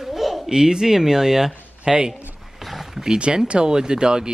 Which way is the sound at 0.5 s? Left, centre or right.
Right.